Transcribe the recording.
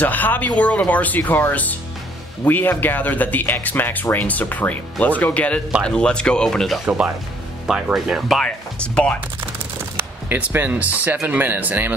The hobby world of RC cars, we have gathered that the X-Maxx reigns supreme. Let's go get it, and let's go open it up. Go buy it. Buy it right now. Buy it. It's bought. It's been 7 minutes and Amazon.